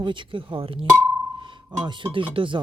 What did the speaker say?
Овочки гарні. А, сюди ж до.